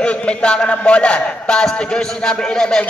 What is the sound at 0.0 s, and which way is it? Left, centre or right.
A man's voice, left.